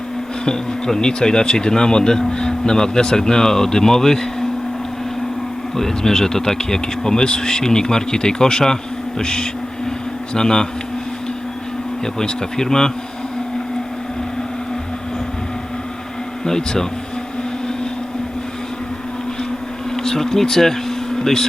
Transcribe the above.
Prądnica, inaczej dynamo na magnesach neodymowych. Powiedzmy, że to taki jakiś pomysł. Silnik marki Teikosha, dość znana japońska firma. No i co? Zwrotnice dość